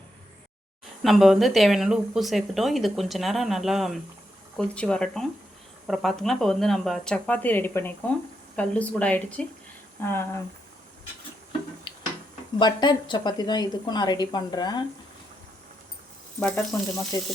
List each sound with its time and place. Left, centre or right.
1.0 s a woman's voice: centre
11.9 s a sound: left
12.5 s a woman's voice: centre
16.4 s a woman's voice: centre